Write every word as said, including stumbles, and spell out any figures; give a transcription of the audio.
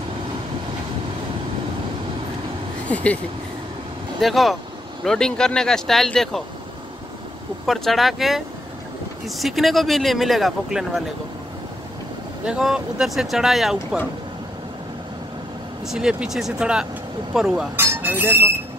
देखो लोडिंग करने का स्टाइल देखो, ऊपर चढ़ा के सीखने को भी मिलेगा पोकलेन वाले को। देखो उधर से चढ़ाया ऊपर, इसीलिए पीछे से थोड़ा ऊपर हुआ। अभी देखो।